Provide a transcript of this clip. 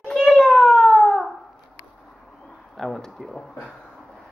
Tequila! I want tequila.